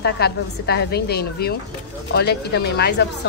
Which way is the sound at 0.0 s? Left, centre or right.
Left.